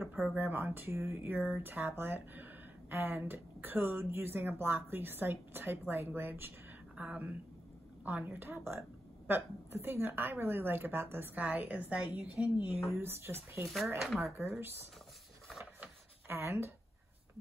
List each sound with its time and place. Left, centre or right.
0.0 s a sound: centre
0.4 s a woman's voice: right
0.9 s a woman's voice: right
7.0 s a woman's voice: right
12.9 s speech: right
13.9 s speech: centre
14.6 s speech: right
15.4 s a sound: centre
15.8 s a sound: right